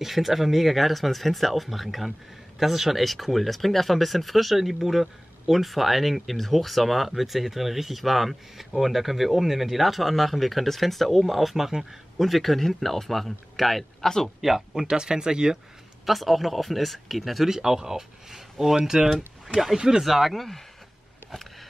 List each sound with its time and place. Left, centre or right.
0.0 s speech: centre
14.4 s speech: centre
16.1 s speech: centre
17.5 s speech: centre